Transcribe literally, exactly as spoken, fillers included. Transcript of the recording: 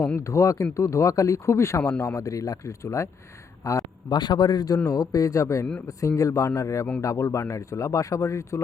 এবং ধোঁয়া কিন্তু ধোঁয়াকালি খুবই সামান্য আমাদের এই লাকড়ির চুলায়। আর বাসাবাড়ির জন্য পেয়ে যাবেন সিঙ্গেল বার্নারের এবং ডাবল বার্নারের চুলা। বাসাবাড়ির চুলা।